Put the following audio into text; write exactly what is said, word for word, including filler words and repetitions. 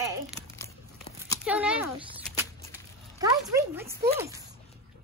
Who knows? Guys, wait, what's this?